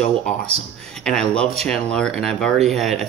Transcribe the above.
So awesome. And I love channel art, and I've already had, I